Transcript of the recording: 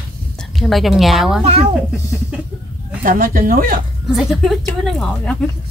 Chắc đâu trong nhà quá. Làm ở trên núi à. Sao cái chuối nó ngọt lắm.